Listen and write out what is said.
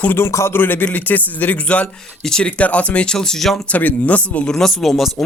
Kurduğum kadroyla birlikte sizlere güzel içerikler atmaya çalışacağım. Tabii nasıl olur nasıl olmaz onu